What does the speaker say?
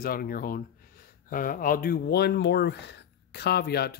Out on your own. I'll do one more caveat to